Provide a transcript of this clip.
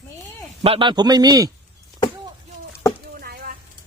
มี บ้านผมไม่มี อยู่ไหนวะ